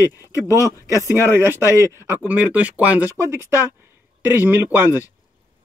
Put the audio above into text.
Que bom que a senhora já está aí a comer dois kwanzas. Quanto é que está? 3 mil kwanzas.